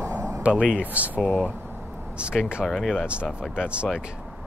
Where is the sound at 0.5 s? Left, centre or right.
Centre.